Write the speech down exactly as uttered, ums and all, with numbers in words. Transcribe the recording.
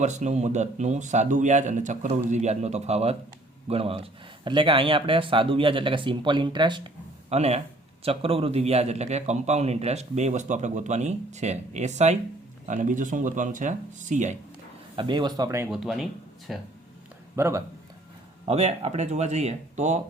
વર્ષનું મુદતનું સાદું વ્યાજ અને ચક્રવૃદ્ધિ વ્યાજનો તફાવત ગણવાનો છે. એટલે કે અહીંયા આપણે સાદું વ્યાજ એટલે કે સિમ્પલ ઇન્ટરેસ્ટ અને ચક્રવૃદ્ધિ વ્યાજ એટલે કે કમ્પાઉન્ડ ઇન્ટરેસ્ટ, બે વસ્તુ આપણે ગોતવાની છે. એસઆઈ અને બીજું શું ગોતવાનું છે? સીઆઈ. આ બે વસ્તુ આપણે અહીં ગોતવાની છે, બરાબર? હવે આપણે જોવા જઈએ તો.